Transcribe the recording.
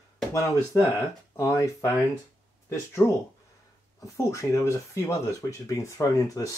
When I was there, I found this drawer. Unfortunately, there was a few others which had been thrown into the